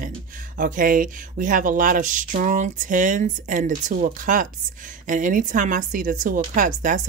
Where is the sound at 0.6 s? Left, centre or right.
Right.